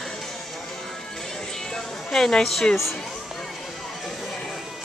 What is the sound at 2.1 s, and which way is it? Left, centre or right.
Speech, centre.